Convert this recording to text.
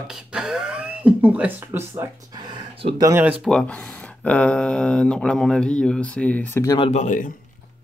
Il nous reste le sac. C'est notre dernier espoir. Non, là, à mon avis, c'est bien mal barré.